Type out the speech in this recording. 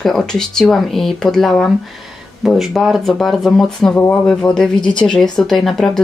Oczyściłam i podlałam, bo już bardzo, bardzo mocno wołały wodę. Widzicie, że jest tutaj naprawdę